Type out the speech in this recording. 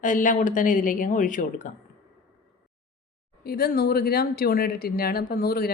അതെല്ലാം കൂടി തന്നെ ഇതിലേക്ക് അങ്ങ് ഒഴിച്ചു കൊടുക്കാം. ഇത് 100 ഗ്രാം ട്യൂണയുടെ ടിന്നാണ്. അപ്പോൾ 100 ഗ്രാം.